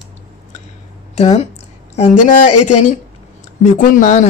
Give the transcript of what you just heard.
تمام. عندنا إيه تاني بيكون معانا؟